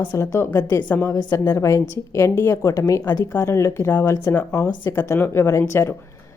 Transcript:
వాసులతో గద్దె సమావేశం నిర్వహించి ఎన్డీఏ కూటమి అధికారంలోకి రావాల్సిన ఆవశ్యకతను వివరించారు.